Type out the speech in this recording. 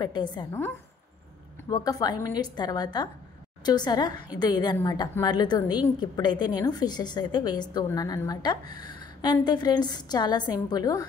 పెట్టేశాను. ఒక 5 మినిట్స్ తర్వాత చూసారా, ఇది అనమాట మరలుతుంది. ఇంక ఇప్పుడైతే నేను ఫిషెస్ అయితే వేస్తూ ఉన్నాను అనమాట. అంతే ఫ్రెండ్స్, చాలా సింపుల్.